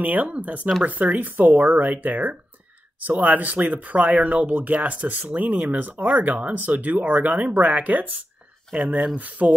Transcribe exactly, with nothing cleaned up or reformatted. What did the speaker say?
That's number thirty-four right there. So obviously the prior noble gas to selenium is argon, so do argon in brackets, and then four.